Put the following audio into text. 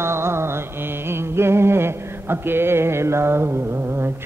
जाएंगे अकेला।